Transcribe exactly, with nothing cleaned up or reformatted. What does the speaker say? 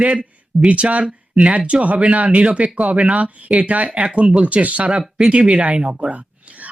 বিচার ন্যায্য হবে না, নিরপেক্ষ হবে না, এটা এখন বলছে সারা পৃথিবীর আইনজ্ঞরা।